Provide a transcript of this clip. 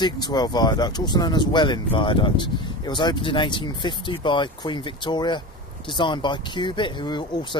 Digswell Viaduct, also known as Welwyn Viaduct. It was opened in 1850 by Queen Victoria, designed by Cubitt, who we will also